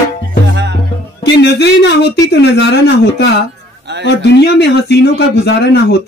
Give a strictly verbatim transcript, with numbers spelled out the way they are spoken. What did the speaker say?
कि नजरें ना होती तो नजारा ना होता, और दुनिया में हसीनों का गुजारा ना होता।